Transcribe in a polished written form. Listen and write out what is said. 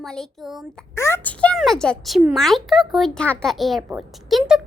আলাইকুম। আজকে আমরা যাচ্ছি মাইক্রো করে ঢাকা এয়ারপোর্ট, কিন্তু।